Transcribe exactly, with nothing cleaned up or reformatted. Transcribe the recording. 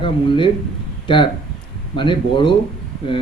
মূল্যের ট্যাপ, মানে বড়।